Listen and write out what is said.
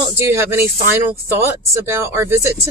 Do you have any final thoughts about our visit tonight?